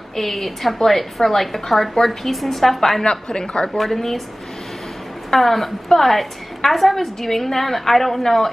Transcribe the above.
A template for like the cardboard piece and stuff, but I'm not putting cardboard in these. But as I was doing them, I don't know.